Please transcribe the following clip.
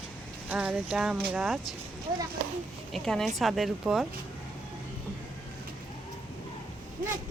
আর এটা আম গাছ এখানে ছাদের উপর।